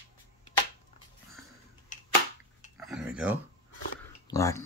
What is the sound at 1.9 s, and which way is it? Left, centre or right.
Cap gun, left.